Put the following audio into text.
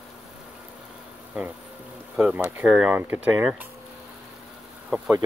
I'm gonna put it in my carry-on container. Hopefully.